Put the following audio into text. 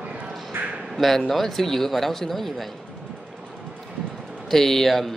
Mà nói sư dựa vào đâu sư nói như vậy? Thì.